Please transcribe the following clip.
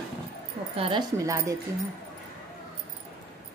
वो का रस मिला देती हूँ।